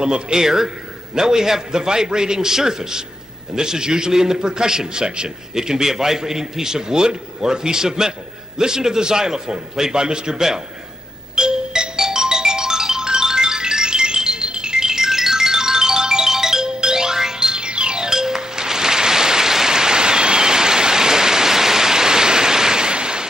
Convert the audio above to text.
Of air. Now we have the vibrating surface, and this is usually in the percussion section. It can be a vibrating piece of wood or a piece of metal. Listen to the xylophone played by Mr. Bell.